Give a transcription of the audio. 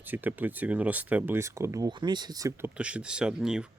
В цій теплиці він росте близько 2 місяців, тобто 60 днів.